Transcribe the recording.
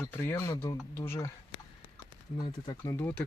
Приємно, дуже, знаєте, так, на дотик.